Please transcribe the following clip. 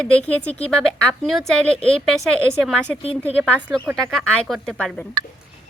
দেখিয়েছি কিভাবে আপনিও চাইলে এই পেশায় এসে মাসে 3 থেকে 5 লক্ষ টাকা আয় করতে পারবেন।